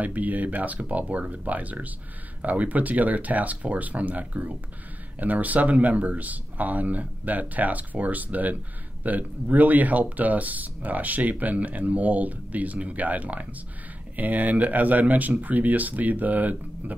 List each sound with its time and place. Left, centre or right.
0.0 s speech: right